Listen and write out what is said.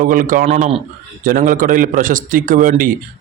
കാണണം, ജനങ്ങൾക്കിടയിൽ പ്രശസ്തിക്ക് വേണ്ടി.